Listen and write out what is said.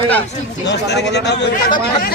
10 তারিখে যেটা হবে।